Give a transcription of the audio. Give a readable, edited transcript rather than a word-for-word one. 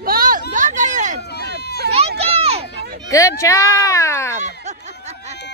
Go, go, Galen. Take it. Good job.